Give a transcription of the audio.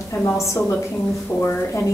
I'm also looking for any